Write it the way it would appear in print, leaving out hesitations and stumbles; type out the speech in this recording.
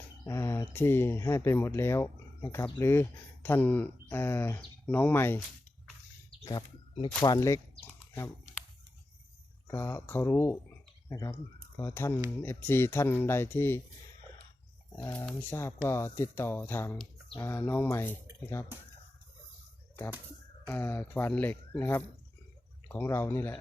ที่ให้ไปหมดแล้วนะครับ หรือท่าน น้องใหม่ กับนึกควานเล็กครับ ก็เขารู้นะครับก็ท่าน FC ท่านใดที่ ไม่ทราบก็ติดต่อทาง น้องใหม่นะครับ กับ ควานเหล็กนะครับ ของเรานี่แหละ